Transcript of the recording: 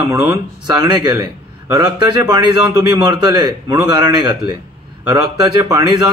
म्हणून सांगणें केलें. रक्ताचें पाणी जावन तुमी मरतले म्हणून गाराणें घातलें. रक्ताचें पाणी जावन.